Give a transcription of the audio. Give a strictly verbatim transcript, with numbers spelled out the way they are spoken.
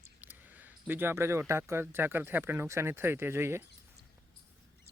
બીજું આપણે જો ઢાકર ઝાકરથી આપણે નુકસાની થઈ તે જોઈએ.